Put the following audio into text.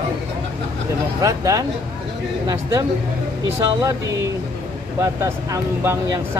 Demokrat dan Nasdem, insya Allah di batas ambang yang